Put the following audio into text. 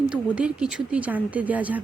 কিন্তু ওদের কিছুতেই জানতে দেওয়া যাবে।